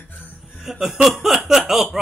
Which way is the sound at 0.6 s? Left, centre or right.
Centre.